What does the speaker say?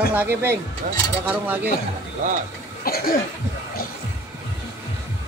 Lagi, Beng. Dua karung lagi.